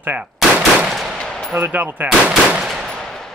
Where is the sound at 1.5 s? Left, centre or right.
Right.